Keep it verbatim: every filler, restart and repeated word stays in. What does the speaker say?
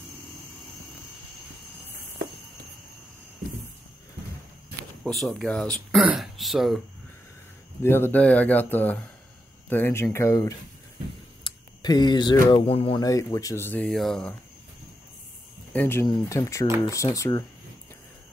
What's up, guys? So the other day I got the the engine code P zero one one eight, which is the uh, engine temperature sensor.